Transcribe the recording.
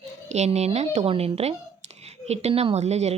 ಎಣ್ಣೆಯನ್ನು ತೊಗೊಂಡೇನಿ ರೀ. ಹಿಟ್ಟನ್ನು ಮೊದಲೇ.